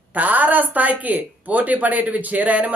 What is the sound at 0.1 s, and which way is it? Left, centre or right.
Speech, right.